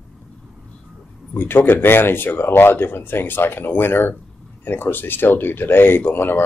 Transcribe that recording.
We took advantage of a lot of different things, like in the winter, and of course they still do today, but one of our